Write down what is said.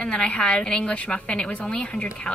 And then I had an English muffin. It was only 100 calories.